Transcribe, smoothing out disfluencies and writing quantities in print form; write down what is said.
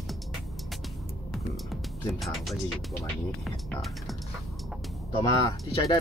เส้นทางก็จะอยู่ประมาณนี้ ต่อมาที่ใช้ได้